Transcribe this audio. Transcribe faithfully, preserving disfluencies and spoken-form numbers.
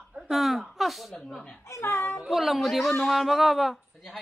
ꯑ ꯑꯁ ꯄꯣꯠ ꯂꯪꯕꯗꯤꯕ ꯅꯣꯡꯉꯥꯟꯕꯒꯕ.